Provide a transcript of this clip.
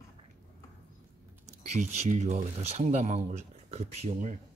귀 진료하고 상담한 걸 그 비용을.